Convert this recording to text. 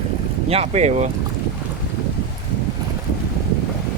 Nyak pe wo.